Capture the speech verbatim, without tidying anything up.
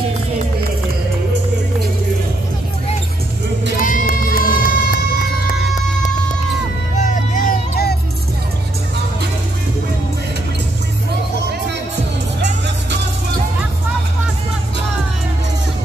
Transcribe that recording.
That trophy up, Ariel. Lift that trophy up. Lift that trophy up.